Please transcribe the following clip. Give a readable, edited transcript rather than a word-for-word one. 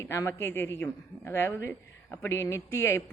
நமக்கே தெரியும். அதாவது அப்படி நித்திய.